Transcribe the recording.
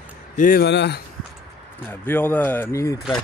Mana bu yoqda mini.